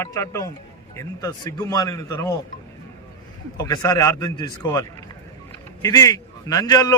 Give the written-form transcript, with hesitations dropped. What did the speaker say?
మాట్లాడటం ఎంత సిగ్గుమాలినతనమో ఒకసారి అర్థం చేసుకోవాలి. ఇది నంద్యాలలో.